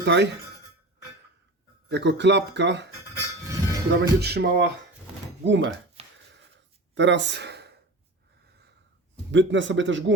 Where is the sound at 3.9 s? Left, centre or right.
Right.